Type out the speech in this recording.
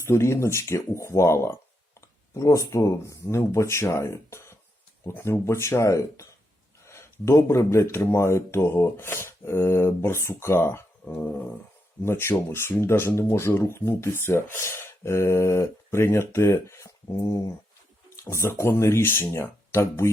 Сторіночки ухвала. Просто не вбачають. От не вбачають. Добре, блядь, тримають того барсука на чомусь, що він навіть не може рухнутися, прийняти законне рішення. Так.